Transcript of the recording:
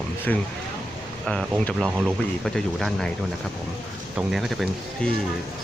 ซึ่ง องค์จำลองของหลวงปู่อีก็จะอยู่ด้านในด้วยนะครับผมตรงนี้ก็จะเป็นที่